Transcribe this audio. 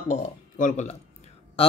কলকলা।